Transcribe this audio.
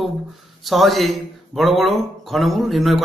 খুব সহজে বড় বড় ঘনমূল নির্ণয়।